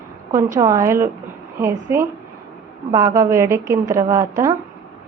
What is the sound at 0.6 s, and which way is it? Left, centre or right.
A woman's voice, centre.